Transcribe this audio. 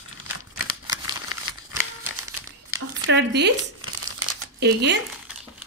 After this again.